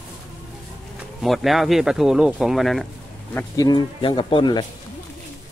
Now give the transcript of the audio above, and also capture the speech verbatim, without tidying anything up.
หมดแล้วพี่ปลาทูลูกผมวันนั้นนะมันกินยังกับป้นเลย